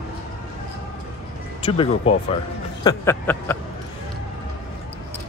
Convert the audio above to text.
Too big of a qualifier.